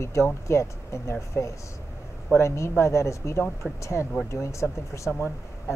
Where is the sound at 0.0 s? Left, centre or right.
Left.